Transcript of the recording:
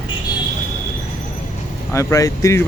আমি প্রায় 30।